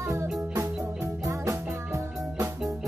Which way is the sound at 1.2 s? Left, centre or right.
Right.